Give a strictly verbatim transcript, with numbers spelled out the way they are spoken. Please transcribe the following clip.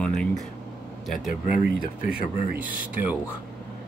Morning that they're very, the fish are very still.